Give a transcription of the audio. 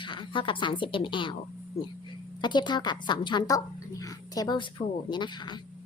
เท่ากับ 30 ml เนี่ยก็เทียบเท่ากับ 2 ช้อนโต๊ะนะคะ tablespoon เนี่ยนะคะ